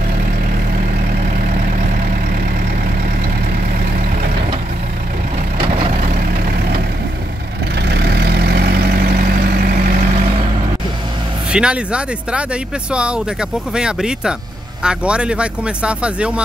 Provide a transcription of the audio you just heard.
Finalizada a estrada aí, pessoal. Daqui a pouco vem a brita. Agora ele vai começar a fazer uma